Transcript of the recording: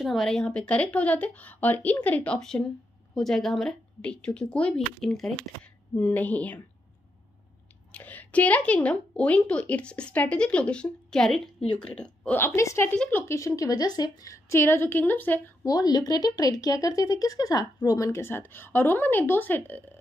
हमारा यहाँ पे करेक्ट हो जाते और इनकरेक्ट ऑप्शन हो जाएगा हमारा डी, क्योंकि कोई भी इनकरेक्ट नहीं है। Chera kingdom owing to its strategic location carried lucrative. अपने स्ट्रेटेजिक लोकेशन की वजह से चेरा जो किंगडम्स है वो ल्यूक्रेटिव ट्रेड किया करते थे, किसके साथ? रोमन के साथ। और रोमन ने दो सेट